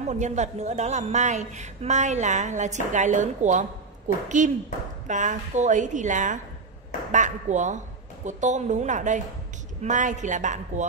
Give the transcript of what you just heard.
Một nhân vật nữa đó là Mai. Mai là chị gái lớn của Kim và cô ấy thì là bạn của Tom, đúng không nào? Đây, Mai thì là bạn của.